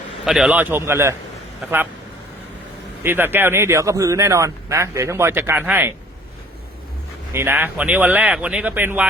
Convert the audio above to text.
ก็เดี๋ยวรอชมกันเลยนะครับ ที่สระแก้วนี้เดี๋ยวก็พือแน่นอนนะ เดี๋ยวช่างบอยจัดการให้ นี่นะ วันนี้วันแรกวันนี้ก็เป็นวัน